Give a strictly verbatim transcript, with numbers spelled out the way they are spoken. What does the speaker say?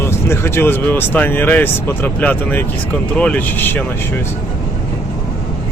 Не хотілося б в останній рейс потрапляти на якісь контролі чи ще на щось.